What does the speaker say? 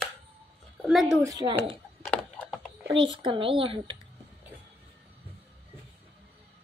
और मैं दूसरा ले और इसको मैं यहाँ।